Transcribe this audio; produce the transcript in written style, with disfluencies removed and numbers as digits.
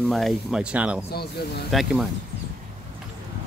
My channel. Sounds good, man. Thank you, man.